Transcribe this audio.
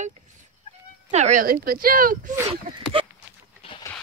Not really, but jokes.